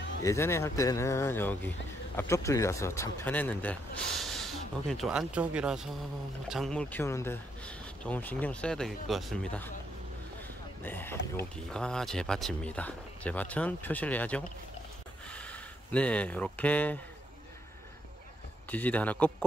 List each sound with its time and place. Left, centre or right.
0.2 s speech: centre
10.8 s speech: centre
18.7 s speech: centre